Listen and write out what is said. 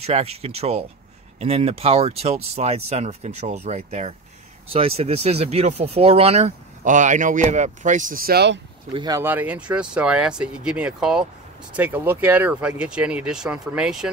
Traction control, and then the power tilt slide sunroof controls right there. So I said, this is a beautiful 4Runner. I know we have a price to sell, so we had a lot of interest, so I asked that you give me a call to take a look at it, or if I can get you any additional information.